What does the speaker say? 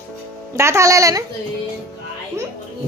दात हलायला ना.